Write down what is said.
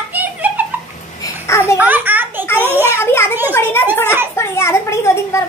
और आप देखिए, अरे ये अभी आदत तो पड़ी ना, थोड़ा थोड़ी आदत पड़ी 2 दिन पर।